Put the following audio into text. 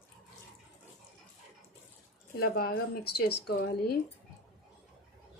ఇలా బాగా మిక్స్ చేసుకోవాలి.